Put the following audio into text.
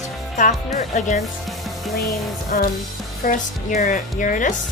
Fafnir against Blaine's first Uranus.